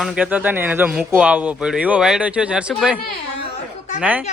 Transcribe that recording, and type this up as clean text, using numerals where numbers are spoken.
કહેતા હતા ને, એને તો મૂકવો આવવો પડ્યો. એવો વાયડો છે હર્ષુભાઈ નહીં.